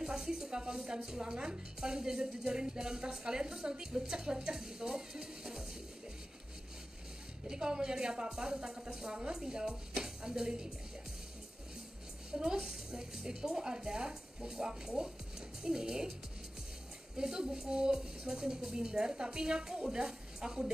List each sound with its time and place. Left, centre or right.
0.0 s speech: centre
7.4 s speech: centre
12.3 s a woman's voice: centre
17.2 s a woman's voice: centre